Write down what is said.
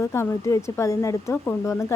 കമിഴ്ത്തി വെച്ചപ്പോൾ അതിൽ നിന്നെടുത്ത് കൊണ്ടുവന്ന്.